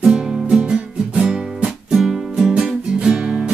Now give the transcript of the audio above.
(no speech)